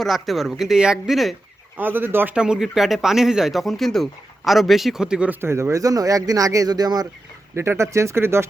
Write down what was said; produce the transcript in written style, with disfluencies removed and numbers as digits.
রাখতে পারবো। কিন্তু এই একদিনে আমার যদি 10টা মুরগির পেটে পানি হয়ে যায় তখন কিন্তু আরও বেশি ক্ষতিগ্রস্ত হয়ে যাবো। এই জন্য একদিন আগে যদি আমার লিটারটা চেঞ্জ করি 10।